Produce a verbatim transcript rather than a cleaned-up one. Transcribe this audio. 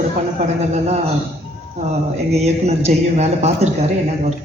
பண்ண படங்கள்லாம் எங்கள் இயக்குனர் ஜெய்யும் வேலை பார்த்துருக்காரு. என்ன ஒர்க்.